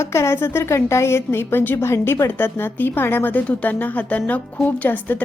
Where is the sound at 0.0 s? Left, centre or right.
Left.